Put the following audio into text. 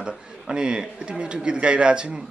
अनि यति मिठो गीत गाइरहेछिन्।